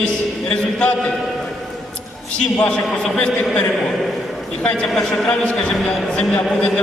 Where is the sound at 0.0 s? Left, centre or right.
Centre.